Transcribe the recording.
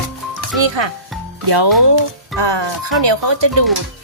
นี่ค่ะ เดี๋ยว ข้าวเหนียวเขาจะดูด